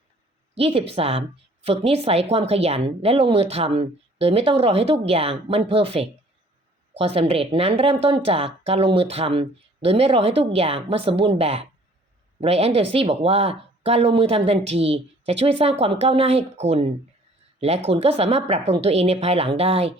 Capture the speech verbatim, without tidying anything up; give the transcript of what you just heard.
ยี่สิบสาม ฝึกนิสัยความขยันและลงมือทำโดยไม่ต้องรอให้ทุกอย่างมัน perfect ความสำเร็จนั้นเริ่มต้นจากการลงมือทำโดยไม่รอให้ทุกอย่างมันสมบูรณ์แบบไบรอันเทรซี่บอกว่าการลงมือทำทันทีจะช่วยสร้างความก้าวหน้าให้คุณ และคุณก็สามารถปรับปรุงตัวเองในภายหลังได้